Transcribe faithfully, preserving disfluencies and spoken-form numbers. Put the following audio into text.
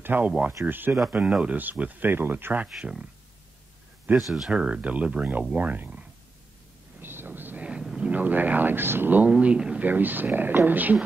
Tell watchers sit up and notice with Fatal Attraction. This is her delivering a warning. You're so sad. You know that, Alex? Lonely and very sad. Don't you